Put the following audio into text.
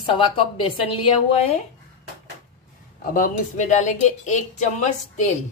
1.25 cup बेसन लिया हुआ है। अब हम इसमें डालेंगे 1 चम्मच तेल।